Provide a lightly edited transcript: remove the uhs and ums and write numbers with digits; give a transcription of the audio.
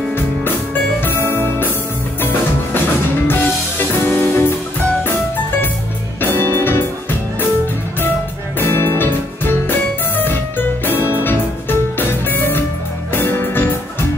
(no speech)